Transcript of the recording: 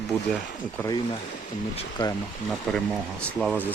Буде Україна, і ми чекаємо на перемогу. Слава.